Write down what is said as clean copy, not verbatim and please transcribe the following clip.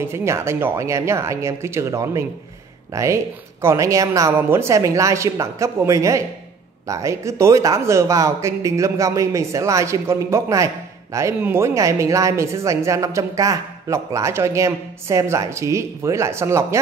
Mình sẽ nhả tay nhỏ anh em nhá, anh em cứ chờ đón mình. Đấy, còn anh em nào mà muốn xem mình livestream đẳng cấp của mình ấy, đấy, cứ tối 8 giờ vào kênh Đình Lâm Gaming mình sẽ livestream con Minh Bốc này. Đấy, mỗi ngày mình live mình sẽ dành ra 500k lọc lá cho anh em xem giải trí với lại săn lọc nhá.